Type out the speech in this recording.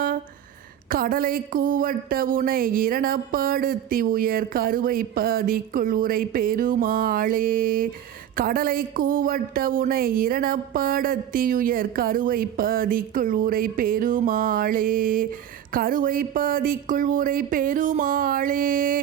கடலை கூவட்ட உனை இரணப்படுத்தி உயர் கருவை பதிக்குள் உரை பெருமாளே. கடலை கூவட்ட உனை இரணப்படுத்தி உயர் கருவை பதிக்குள் உரை பெருமாளே. கருவை பதிக்குள் உரை பெருமாளே.